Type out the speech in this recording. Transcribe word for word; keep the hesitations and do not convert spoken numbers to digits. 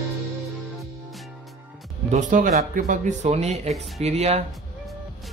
दोस्तों अगर आपके पास भी सोनी एक्सपीरिया।